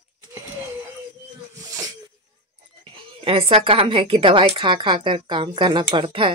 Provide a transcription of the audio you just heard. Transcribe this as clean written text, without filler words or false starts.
ऐसा काम है कि दवाई खा खा कर काम करना पड़ता है।